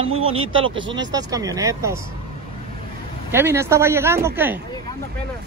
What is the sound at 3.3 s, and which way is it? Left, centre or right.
Speech, centre.